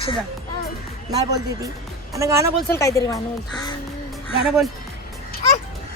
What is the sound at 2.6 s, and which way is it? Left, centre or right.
Speech, centre.